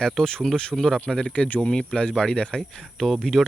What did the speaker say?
এত সুন্দর সুন্দর আপনাদেরকে জমি প্লাস বাড়ি দেখাই। তো ভিডিওটা।